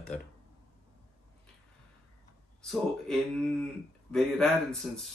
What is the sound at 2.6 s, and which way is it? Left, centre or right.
Speech, centre.